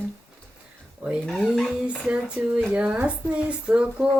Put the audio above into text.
Ой, місяцю ясний, соколе.